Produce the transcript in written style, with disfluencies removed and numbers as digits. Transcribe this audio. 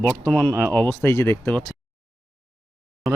বর্তমান অবস্থায় যে দেখতে পাচ্ছেন।